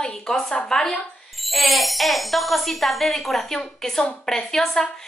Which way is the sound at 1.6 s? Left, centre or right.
Centre.